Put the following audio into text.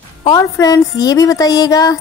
और फ्रेंड्स ये भी बताइएगा।